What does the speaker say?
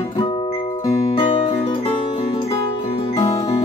(no speech)